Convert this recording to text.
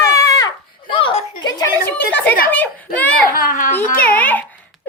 괜찮으십니까, 대장님? 이게.